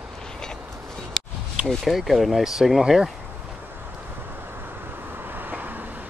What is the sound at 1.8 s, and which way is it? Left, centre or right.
Speech, centre.